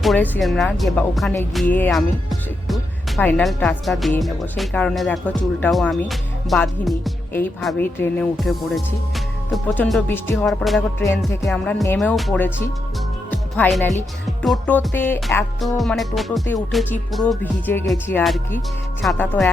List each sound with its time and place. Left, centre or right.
0.0 s speech: centre
13.3 s music: centre
14.3 s speech: centre
19.0 s music: centre